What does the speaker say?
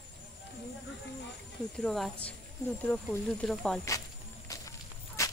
ধুতরো গাছ, ধুতরো ফুল, ধুতরো ফল।